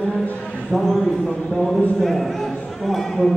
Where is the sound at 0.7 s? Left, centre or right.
Centre.